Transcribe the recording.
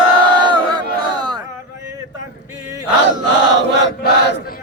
নারায়ে তাকবীর। আল্লাহু আকবার।